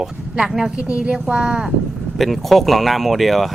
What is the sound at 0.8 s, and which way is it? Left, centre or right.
Speech, right.